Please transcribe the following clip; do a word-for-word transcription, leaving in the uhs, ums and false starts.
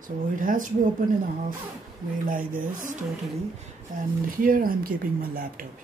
So it has to be open in a half way like this totally, and here I'm keeping my laptop.